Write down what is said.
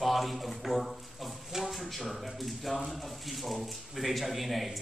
Body of work of portraiture that was done of people with HIV and AIDS.